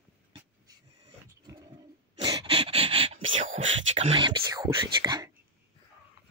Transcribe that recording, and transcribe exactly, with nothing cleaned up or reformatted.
Психушечка моя, психушечка.